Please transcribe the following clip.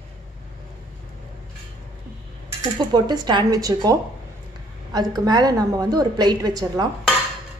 உப்பு போட்டு ஸ்டாண்ட் வச்சுருக்கோம். அதுக்கு மேலே நம்ம வந்து ஒரு பிளேட் வச்சிடலாம்.